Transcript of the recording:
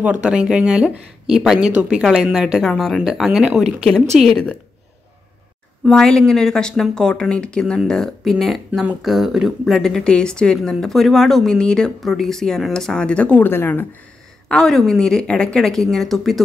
പുറത്തിറങ്ങിക്കഴിഞ്ഞാൽ ഈ പഞ്ഞി തുപ്പി കളയുന്നതായിട്ട് കാണാറുണ്ട്. അങ്ങനെ ഒരിക്കലും ചെയ്യരുത്. വായിലിങ്ങനെ ഒരു കഷ്ണം കോട്ടൺ ഇരിക്കുന്നുണ്ട്, പിന്നെ നമുക്ക് ഒരു ബ്ലഡിൻ്റെ ടേസ്റ്റ് വരുന്നുണ്ട്. അപ്പോൾ ഒരുപാട് ഉമിനീര് പ്രൊഡ്യൂസ് ചെയ്യാനുള്ള സാധ്യത കൂടുതലാണ്. ആ ഒരു ഉമിനീര് ഇടയ്ക്കിടയ്ക്ക് ഇങ്ങനെ തുപ്പി.